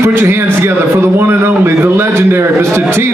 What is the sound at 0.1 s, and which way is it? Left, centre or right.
A man's voice, right.